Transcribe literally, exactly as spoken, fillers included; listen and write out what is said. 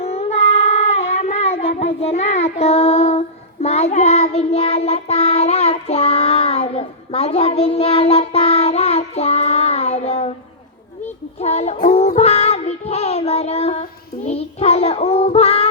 या माझ्या भजनात. माझ्या विण्याला तारा चार, माझ्या विण्याला तारा चार. विठ्ठल उभा विठेवर, विठ्ठल उभा.